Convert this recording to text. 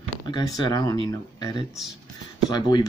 Like I said, I don't need no edits. So I believe